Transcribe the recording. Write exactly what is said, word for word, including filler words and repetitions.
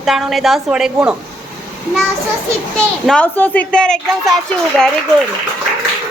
સત્તાણું ને દસ વડે ગુણો. નવસો સિત્તેર. નવસો સિત્તેર, એકદમ સાચું, વેરી ગુડ.